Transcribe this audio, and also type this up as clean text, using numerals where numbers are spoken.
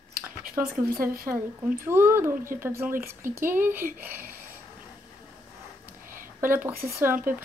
Je pense que vous savez faire les contours, donc j'ai pas besoin d'expliquer. Voilà, pour que ce soit un peu